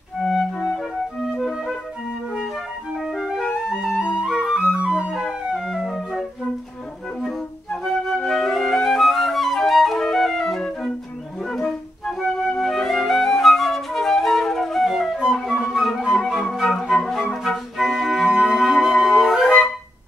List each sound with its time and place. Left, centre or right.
0.2 s music: centre
1.3 s flute: centre
3.0 s music: centre
3.6 s music: centre
4.7 s flute: right
5.7 s music: centre
7.8 s flute: centre
17.4 s music: centre
19.4 s flute: centre